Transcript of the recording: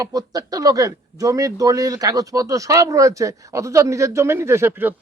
প্রত্যেকটা লোকের জমির দলিল কাগজপত্র সব রয়েছে, অথচ নিজের জমি নিজে সে ফেরত।